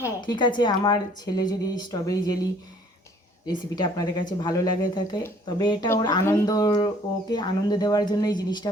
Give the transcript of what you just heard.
ঠিক আছে, আমার ছেলে যদি স্ট্রবেরি জেলি রেসিপিটা আপনাদের কাছে ভালো লাগে থাকে, তবে এটা ওর আনন্দ, ওকে আনন্দ দেওয়ার জন্য এই জিনিসটা।